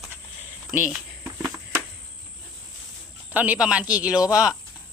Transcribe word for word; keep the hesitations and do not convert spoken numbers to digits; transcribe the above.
นี่ เท่านี้ประมาณกี่กิโลพ่อ